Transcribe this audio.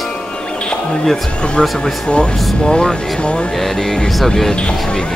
He gets progressively smaller. Yeah, dude, you're so good. You should be.